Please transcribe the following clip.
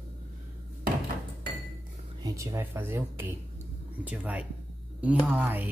A gente vai fazer o quê? A gente vai enrolar.